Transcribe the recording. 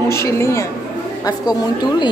Mochilinha, mas ficou muito lindo.